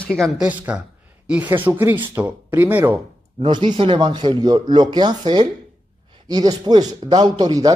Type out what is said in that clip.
Gigantesca. Y Jesucristo, primero, nos dice el Evangelio lo que hace Él y después da autoridad.